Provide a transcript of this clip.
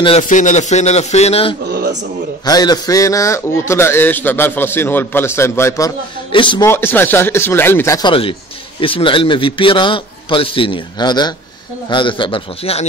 لفينا لفينا لفينا، والله لا اصورها. هاي لفينا وطلع إيش؟ ثعبان فلسطين، هو ال Palestine viper. اسمه، اسمع اسمه العلمي، تعال تفرجي، اسمه العلمي Vipera palaestinae. هذا ثعبان فلسطين يعني.